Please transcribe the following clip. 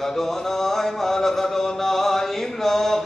אדוני, מלך אדוני ימלוך.